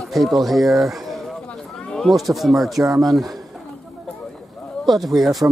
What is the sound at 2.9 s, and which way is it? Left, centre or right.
Speech, right.